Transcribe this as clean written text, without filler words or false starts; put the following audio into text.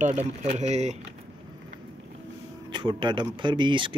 Dumper है, छोटा dumper भी इसके।